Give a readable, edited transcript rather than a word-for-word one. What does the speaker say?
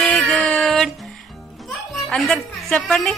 Good. అందరు చెప్పండి.